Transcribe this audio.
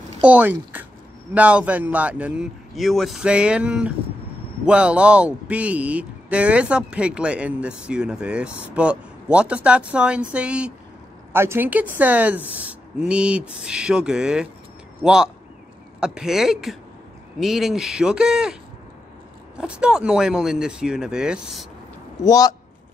Oink! Now then, Lightning, you were saying? Well, I'll be. There is a piglet in this universe, but what does that sign say? I think it says needs sugar. What? A pig? Needing sugar? That's not normal in this universe. What?